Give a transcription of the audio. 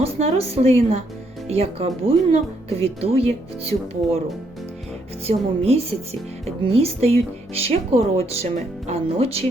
Рослина, яка буйно квітує в цю пору. В цьому місяці дні стають ще коротшими, а ночі.